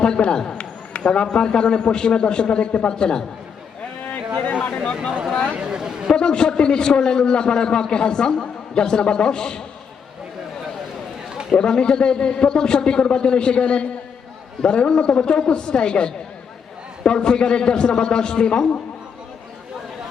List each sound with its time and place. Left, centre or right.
0.0 s a man's voice: left
0.6 s a sound: left
1.3 s a man's voice: left
4.7 s a sound: left
5.5 s chatter: right
6.1 s a man's voice: left
11.6 s a man's voice: left